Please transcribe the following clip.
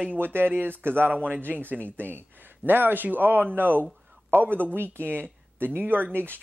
You what that is because I don't want to jinx anything. Now, as you all know, over the weekend, the New York Knicks